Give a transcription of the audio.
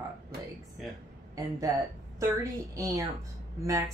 legs. Yeah. And that 30 amp max.